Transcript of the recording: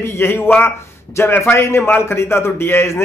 भी यही हुआ, जब एफआईआई ने माल खरीदा तो डीआईएस ने।